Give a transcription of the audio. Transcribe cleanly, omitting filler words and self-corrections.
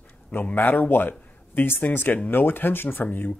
No matter what, these things get no attention from you.